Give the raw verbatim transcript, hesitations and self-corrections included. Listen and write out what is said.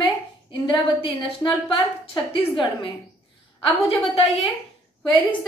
में, Indravati national park Chhattisgarh में। अब मुझे बताइए, where is